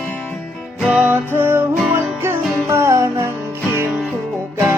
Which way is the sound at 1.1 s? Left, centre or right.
Right.